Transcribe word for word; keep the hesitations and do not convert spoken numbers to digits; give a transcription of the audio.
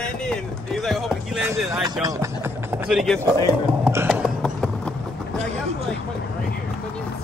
Land in. He's like, I hope he lands in. I don't. That's what he gets for saying that. Like, that's like fucking right here.